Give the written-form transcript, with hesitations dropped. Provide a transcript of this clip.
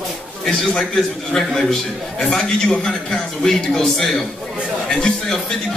It's just like this with this record label shit. If I give you 100 pounds of weed to go sell, and you sell 50